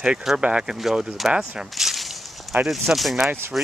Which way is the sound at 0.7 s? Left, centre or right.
Centre.